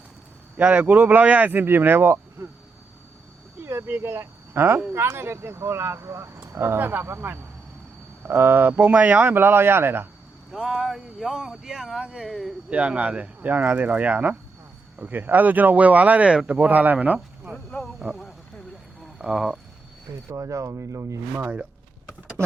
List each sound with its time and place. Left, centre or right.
0.5 s speech: right
3.6 s speech: right
9.2 s speech: right
10.5 s speech: centre
12.7 s speech: right
19.2 s speech: centre
20.3 s speech: right
21.3 s speech: right
22.4 s speech: right